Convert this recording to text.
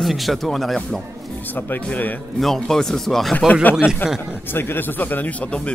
Château en arrière-plan. Il ne sera pas éclairé, hein? Non, pas ce soir, pas aujourd'hui. Il sera éclairé ce soir quand la nuit sera tombée.